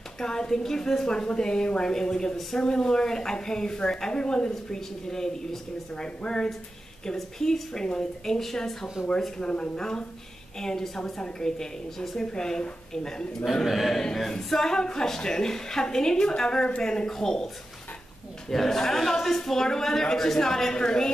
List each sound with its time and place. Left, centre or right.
0.2 s a woman's voice: centre
7.2 s a woman's voice: centre
9.0 s speech: centre
9.4 s a woman's voice: left
13.7 s a woman's voice: centre
18.5 s a woman's voice: centre